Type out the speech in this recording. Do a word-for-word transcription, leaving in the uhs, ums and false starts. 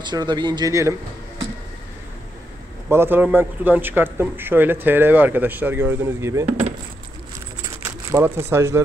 Parçaları da bir inceleyelim. Balatalarımı ben kutudan çıkarttım. Şöyle T R V arkadaşlar, gördüğünüz gibi. Balata sacları.